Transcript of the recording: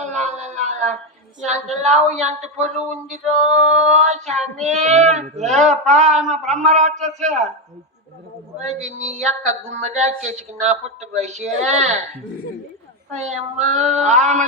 ఎంత లావు ఎంత పొరుగు ఉందిరో స్వామి. ఏ పా, ఆమె బ్రహ్మరాక్షసి. అది నీ యొక్క గుమ్మడా చేసుకు నా పుట్ట భాష అమ్మా. ఆమె.